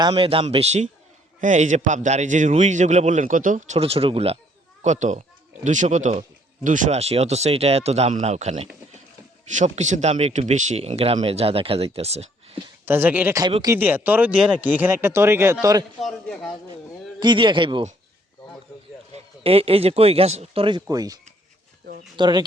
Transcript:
গ্রামে দাম বেশি। হ্যাঁ, এই যে পাবদা আর এই যে রুই যেগুলো বললেন কত, ছোট ছোটোগুলা কত? 200 কত? 280। অথচ এটা এত দাম না ওখানে। সব কিছুর দামই একটু বেশি গ্রামে যা দেখা যাইতেছে। তা যাক, এটা খাইবো কি দিয়া? তরই দিয়া নাকি? এখানে একটা তরে তরে কি দিয়া খাইবো? এই যে কই গাছ তরে কই তরটা?